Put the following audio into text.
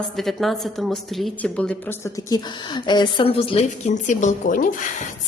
В 19 столітті були просто такі санвузли в кінці балконів.